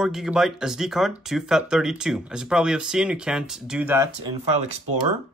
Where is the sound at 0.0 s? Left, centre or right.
Centre.